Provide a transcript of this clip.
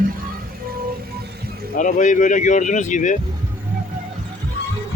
Arabayı böyle gördüğünüz gibi.